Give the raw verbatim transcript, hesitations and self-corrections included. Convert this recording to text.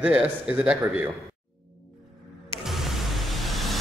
This is a deck review.